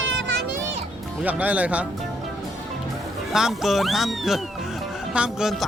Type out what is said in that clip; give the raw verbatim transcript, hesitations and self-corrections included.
มานี่ หนูอยากได้อะไรครับ ห้ามเกิน ห้ามเกิน ห้ามเกิน